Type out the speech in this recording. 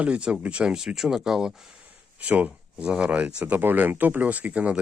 Включаем свечу накала, все, загорається. Добавляем топливо, скільки надо.